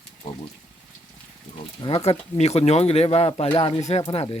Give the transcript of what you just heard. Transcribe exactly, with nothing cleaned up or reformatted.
ปลาบึก เขา อ่าก็มีคนย้องอยู่เลยว่าปลาย่างนี่แซ่บขนาดเลย